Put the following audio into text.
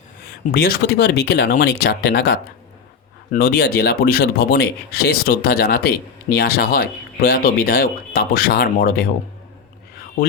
বৃহস্পতিবার বিকেল আনুমানিক 4টে নাগাদ নদিয়া জেলা পরিষদ ভবনে শেষ শ্রদ্ধা জানাতে নিয়ে আসা হয় প্রয়াত বিধায়ক তাপস সাহার মরদেহ।